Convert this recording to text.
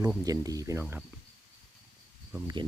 ร่มเย็นดีพี่น้องครับ ร่มเย็น